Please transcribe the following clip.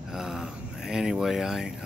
Anyway, I